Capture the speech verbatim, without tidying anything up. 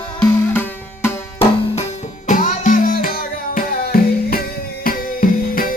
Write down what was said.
பாலராகவரை.